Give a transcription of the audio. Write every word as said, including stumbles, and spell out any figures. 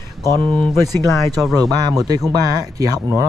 Con Racing Line cho R ba M T không ba ấy, thì họng nó.